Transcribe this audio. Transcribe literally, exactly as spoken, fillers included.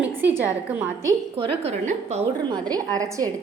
Mixie ஜாருக்கு மாற்றி கொர கொரன்னு பவுட்ரு மாதிரி அரைச்சி எடுத்து.